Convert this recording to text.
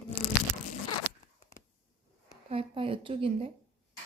바이바이 이쪽인데?